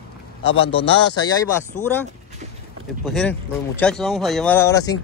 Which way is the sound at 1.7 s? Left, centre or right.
Left.